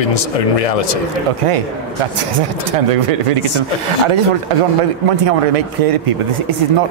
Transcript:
Own reality. Okay, that sounds like really, really good. And I just want one thing I want to make clear to people, this is not